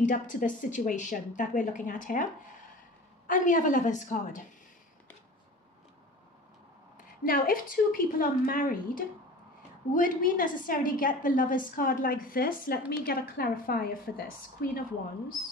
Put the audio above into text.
Up to this situation that we're looking at here. And we have a Lover's card. Now, if two people are married, would we necessarily get the Lover's card like this? Let me get a clarifier for this. Queen of Wands.